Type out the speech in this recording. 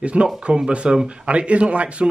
It's not cumbersome, and it isn't like some